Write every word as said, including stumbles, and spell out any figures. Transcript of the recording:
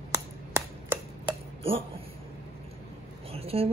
あ、割れちゃいま